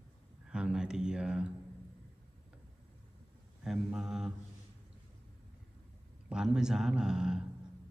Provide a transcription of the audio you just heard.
Hàng này thì em bán với giá là.